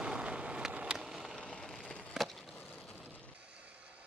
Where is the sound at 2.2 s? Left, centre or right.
Centre.